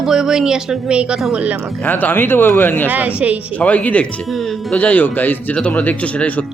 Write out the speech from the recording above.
বই বই নিয়ে আসলাম, তুমি এই কথা বললে আমাকে। হ্যাঁ, তো আমিই তো বই বই নিয়ে আসলাম। সেই। সবাই কি দেখছে? তো যাই হোক গাইস, যেটা তোমরা দেখছো সেটাই সত্য।